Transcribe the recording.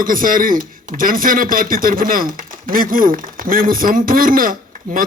ఒకసారి జనసేన పార్టీ తరఫున మీకు మేము సంపూర్ణ.